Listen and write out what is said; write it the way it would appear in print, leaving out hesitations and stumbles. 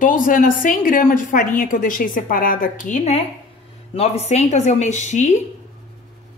Tô usando as 100 gramas de farinha que eu deixei separada aqui, né? 900 eu mexi.